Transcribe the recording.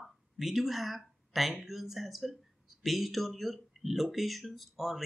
We do have time zones as well, based on your locations or